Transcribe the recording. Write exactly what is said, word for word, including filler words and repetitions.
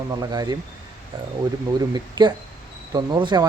എന്നുള്ള കാര്യം ഒരു ഒരു മിക്ക തൊണ്ണൂറ് ശതമാനം.